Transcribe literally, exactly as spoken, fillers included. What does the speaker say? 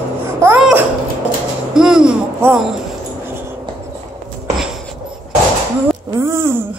Mm. Mm. Mm.